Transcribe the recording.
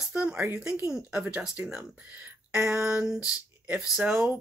Them? Are you thinking of adjusting them? And if so,